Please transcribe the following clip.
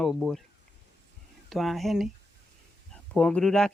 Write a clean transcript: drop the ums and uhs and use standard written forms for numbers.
બોર. તો આ હે ને ભોંગરું રાખ.